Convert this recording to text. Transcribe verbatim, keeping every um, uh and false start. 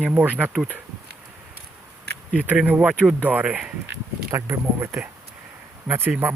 Можна тут і тренувати удари, так би мовити, на цій.